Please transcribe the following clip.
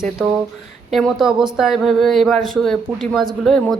তো এমতো অবস্থায় ভেবে এবার পুঁটি মাছগুলো এর মধ্যে।